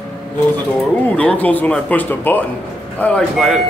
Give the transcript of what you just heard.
Close the door. Ooh, door closed when I pushed a button. I like that.